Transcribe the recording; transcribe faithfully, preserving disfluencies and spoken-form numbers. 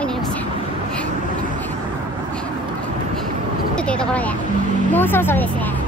になりました。というところで、もうそろそろですね。